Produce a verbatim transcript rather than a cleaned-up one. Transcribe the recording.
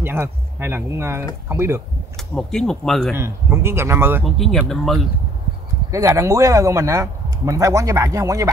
Dẫn hơn hay là cũng không biết được. Một chín một mười. Ừ. Một chín gặp năm mươi. Một chín gặp năm mươi. Cái gà rang muối á con mình á, mình phải quán với bạc chứ không quán với bạc.